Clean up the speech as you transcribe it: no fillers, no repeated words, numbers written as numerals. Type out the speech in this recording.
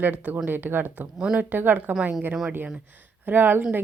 അടുത്ത് കൊണ്ടുപോയിട്ട് കിടത്തും. മോൻ ഒറ്റ കിടക്കാൻ ഭയങ്കര മടിയാണ്. ഒരാളുണ്ടെങ്കിൽ.